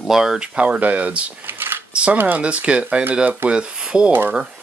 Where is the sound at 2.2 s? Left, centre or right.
Right.